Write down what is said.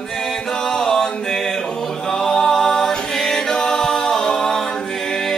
Donne, oh donne, donne.